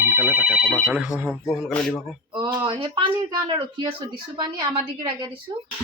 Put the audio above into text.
সোনকালে তাকে ক'বাৰ কাৰণে সোনকালে দিবা আকৌ। অঁ, সেই পানীৰ কাৰণে ৰখি আছো, দিছো পানী, আমাৰ দিগিৰ আগে দিছো।